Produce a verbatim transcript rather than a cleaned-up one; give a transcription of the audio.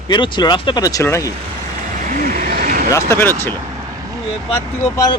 পেরোচ্ছিল, রাস্তা পেরোচ্ছিল নাকি? রাস্তা পেরোচ্ছিল। এপার থেকে ওপার।